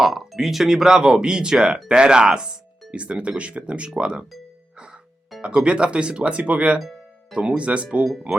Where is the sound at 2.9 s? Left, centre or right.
Right.